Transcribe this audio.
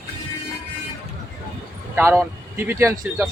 কারণ TV10 Silchar.